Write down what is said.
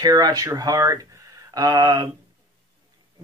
Tear Out Your Heart.